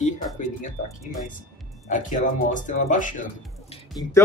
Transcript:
A coelhinha tá aqui, mas aqui ela mostra ela baixando. Então,